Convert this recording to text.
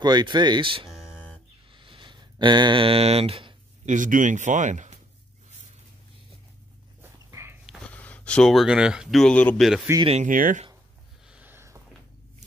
White face and is doing fine. So we're gonna do a little bit of feeding here.